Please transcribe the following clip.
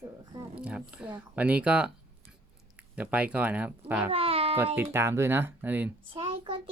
ครับ วันนี้ก็ เดี๋ยวไปก่อนนะครับ ฝากกดติดตามด้วยนะนรินทร์ ใช่ก็